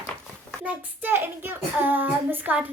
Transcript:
Next എനിക്ക് miss quarter.